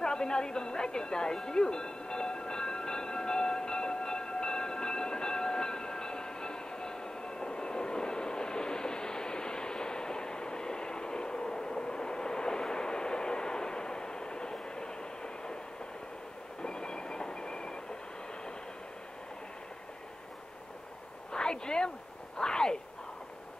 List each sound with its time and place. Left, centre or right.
0.0 s music: centre
16.6 s train: centre
21.3 s a sound: centre